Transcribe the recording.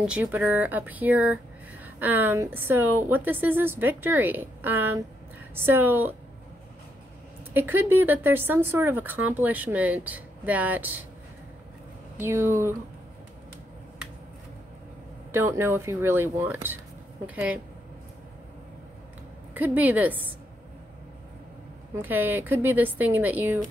Jupiter up here. So what this is is victory. So it could be that there's some sort of accomplishment that you don't know if you really want, okay? Could be this, okay? It could be this thing that you